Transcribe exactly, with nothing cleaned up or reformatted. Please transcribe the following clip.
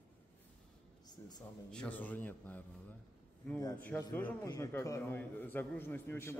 Сейчас уже нет, наверное, да? Ну, сейчас тоже можно как бы, но загруженность не очень.